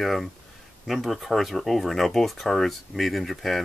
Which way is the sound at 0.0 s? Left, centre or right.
Centre.